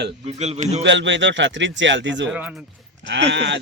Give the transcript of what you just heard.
Google ભાઈ. Google ભાઈ તો ઠાથરી જ છે હાલથી જો. હા.